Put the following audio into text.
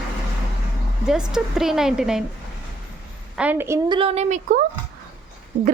Just 399. And ఇందులోనే మీకు.